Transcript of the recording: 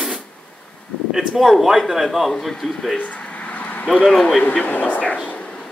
It's more white than I thought. It looks like toothpaste. No, no, no, wait. We'll give him a mustache.